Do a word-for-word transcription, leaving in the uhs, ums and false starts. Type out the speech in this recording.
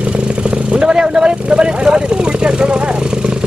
Unda balik, unda balik, unda balik, unda balik.